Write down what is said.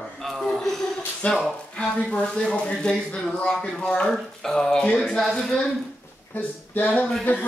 So, happy birthday. Hope your day's been rocking hard. Oh, kids, has it been? Has Dad having a good